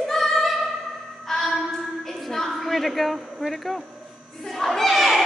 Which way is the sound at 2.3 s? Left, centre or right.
Centre.